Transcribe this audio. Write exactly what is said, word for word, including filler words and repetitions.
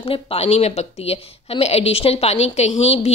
अपने पानी में पकती है। हमें एडिशनल पानी कहीं भी।